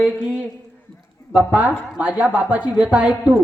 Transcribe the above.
की बाप्पा, माझ्या बापाची व्यथा ऐक तू.